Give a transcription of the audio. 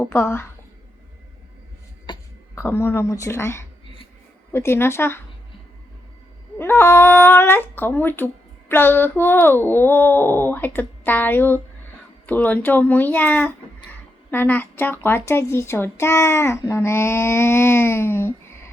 Bỏ. Qhov muag los mus tsis laib. Ua tim no saib. No lawm qhov muag tsum plaws huab, haib tas tas li. Tus hluas nraug Hmoob Yaj no na, coj quav coj yi saum raj no ne.